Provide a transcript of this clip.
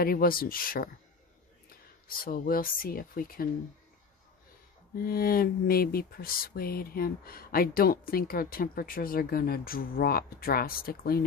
He wasn't sure. So we'll see if we can maybe persuade him. I don't think our temperatures are going to drop drastically.